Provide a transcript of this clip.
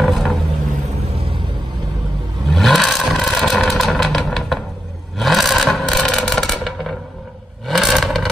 (no speech)